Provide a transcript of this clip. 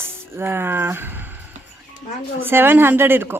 700 இருக்கும்.